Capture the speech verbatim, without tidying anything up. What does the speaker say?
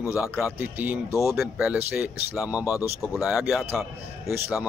मुज़ाकराती team दो दिन पहले से इस्लामाबाद उसको बुलाया गया था, जो इस्लामाबाद।